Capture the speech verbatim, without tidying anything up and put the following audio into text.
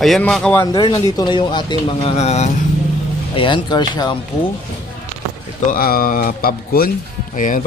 Ayan mga ka-wonder, nandito na yung ating mga ayan, car shampoo. Ito, ah, popcorn. Ayan.